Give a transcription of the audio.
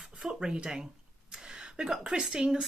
Foot reading. We've got Christine